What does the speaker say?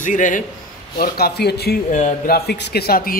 रहे और काफ़ी अच्छी ग्राफिक्स के साथ ये।